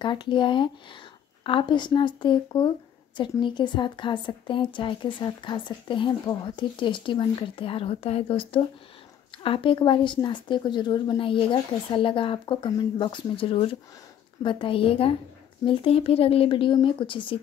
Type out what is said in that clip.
काट लिया है। आप इस नाश्ते को चटनी के साथ खा सकते हैं, चाय के साथ खा सकते हैं। बहुत ही टेस्टी बनकर तैयार होता है दोस्तों। आप एक बार इस नाश्ते को ज़रूर बनाइएगा। कैसा लगा आपको कमेंट बॉक्स में ज़रूर बताइएगा। मिलते हैं फिर अगले वीडियो में कुछ इसी।